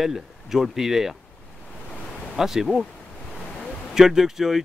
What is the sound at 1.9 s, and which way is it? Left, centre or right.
Waves, centre.